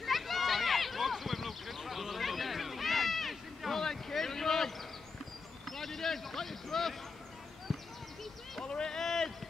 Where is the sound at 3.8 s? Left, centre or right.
Centre.